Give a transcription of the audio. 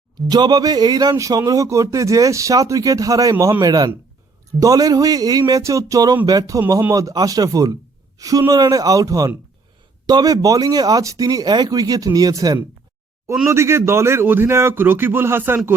জবাবে এই রান সংগ্রহ করতে যেয়ে 7 উইকেট হারায় মোহামেডান। দলের হয়ে এই ম্যাচেও চরম ব্যর্থ মোহাম্মদ আশরাফুল 0 রানে আউট হন। তবে বোলিংয়ে আজ তিনি 1 উইকেট নিয়েছেন। অন্যদিকে দলের অধিনায়ক রকিবুল হাসান।